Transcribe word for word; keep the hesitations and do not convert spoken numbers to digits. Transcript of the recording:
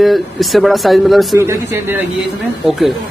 इससे बड़ा साइज मतलब मीटर की चेन दे रखी है इसमें। ओके।